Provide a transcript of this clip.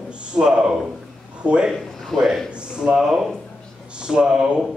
Slow, quick, quick, slow, slow.